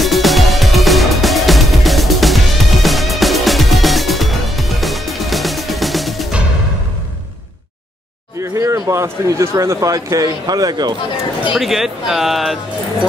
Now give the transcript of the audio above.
You're here in Boston, you just ran the 5K. How did that go? Pretty good.